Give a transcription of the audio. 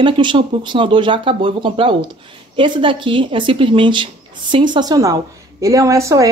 Pena que o shampoo e o condicionador já acabou, eu vou comprar outro. Esse daqui é simplesmente sensacional. Ele é um SOS.